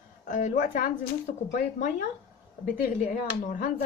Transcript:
دلوقتي عندي نص كوباية مية بتغلي اهي على النار، هنزل.